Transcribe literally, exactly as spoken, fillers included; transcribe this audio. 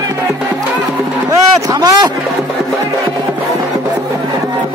ए थांबा.